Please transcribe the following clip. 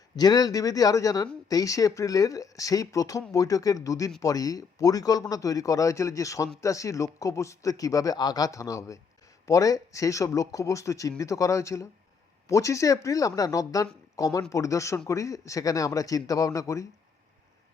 General দ্বিবেদী আরও জানান, 23শে এপ্রিলের সেই প্রথম বৈঠকের দুদিন পরই পরিকল্পনা তৈরি করা হয়েছিল যে সন্ত্রাসী লক্ষ্যবস্তুতে কীভাবে আঘাত হানা হবে। পরে সেই সব লক্ষ্যবস্তু চিহ্নিত করা হয়েছিল। 25শে এপ্রিল আমরা নর্দার্ন কমান্ড পরিদর্শন করি, সেখানে আমরা চিন্তাভাবনা করি।